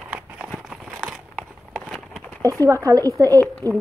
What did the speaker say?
Let's see what color Easter egg in.